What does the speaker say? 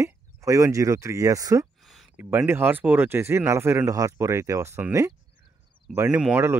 5103S. ఈ బండి horse power వచ్చేసి 42 హార్స్ పవర్ అయితే వస్తుంది. బండి మోడల్.